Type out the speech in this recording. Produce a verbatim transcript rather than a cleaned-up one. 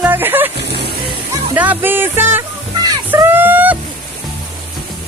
Nggak bisa. Serut.